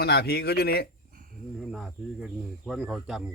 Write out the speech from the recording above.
หัวหน้าผีก็อยู่นี่ หัวหน้าผีก็นี่ควรเขาจำ